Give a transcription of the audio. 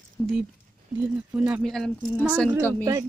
Hindi na po namin alam kung nasan kami.